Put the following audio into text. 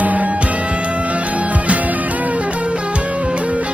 (no speech)